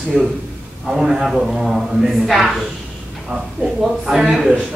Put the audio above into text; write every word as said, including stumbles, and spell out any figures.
Excuse, I wanna have a, uh, a minute. Stop. Uh, I need to.